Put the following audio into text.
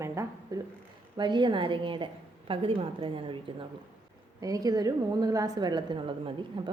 വേണ്ട, ഒരു വലിയ നാരങ്ങയുടെ പകുതി മാത്രമേ ഞാൻ ഒഴിക്കുന്നുള്ളൂ. എനിക്കിതൊരു 3 ഗ്ലാസ് വെള്ളത്തിനുള്ളത് മതി. അപ്പം.